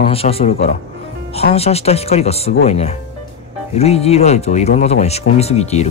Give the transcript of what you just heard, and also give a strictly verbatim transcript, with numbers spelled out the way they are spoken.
反射するから。反射した光がすごいね。エルイーディーライトをいろんなところに仕込みすぎている。